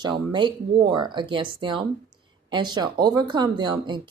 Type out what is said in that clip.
Shall make war against them, and shall overcome them and